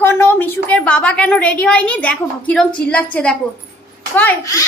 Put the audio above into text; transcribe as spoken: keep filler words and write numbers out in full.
এখনো মিশুকের বাবা কেন রেডি হয়নি? দেখো কিরম চিল্লাচ্ছে, দেখো। কয়।